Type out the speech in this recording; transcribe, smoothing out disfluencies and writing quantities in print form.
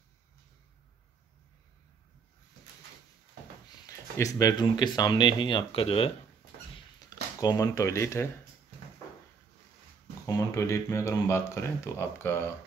इस बेडरूम के सामने ही आपका जो है कॉमन टॉयलेट है। कॉमन टॉयलेट में अगर हम बात करें तो आपका